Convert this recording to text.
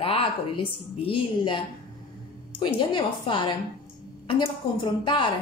Oracoli, le sibille. Quindi andiamo a confrontare.